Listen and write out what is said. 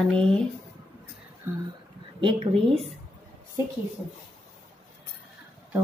અને 21 શીખીશું. તો.